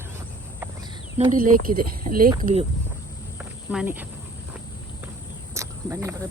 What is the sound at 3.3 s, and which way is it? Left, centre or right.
Cricket, centre.